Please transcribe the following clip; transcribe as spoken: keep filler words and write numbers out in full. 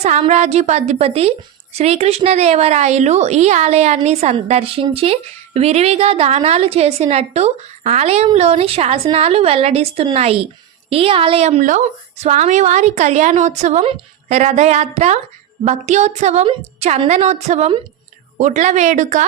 సామ్రాజ్యాధిపతి శ్రీకృష్ణదేవరాయలు ఈ ఆలయాన్ని సందర్శించి విరివిగా దానాలు చేసినట్టు ఆలయంలోని శాసనాలు వెల్లడిస్తున్నాయి. ఈ ఆలయంలో స్వామివారి కళ్యాణోత్సవం, రథయాత్ర, భక్త్యోత్సవం, చందనోత్సవం, ఉట్ల వేడుక.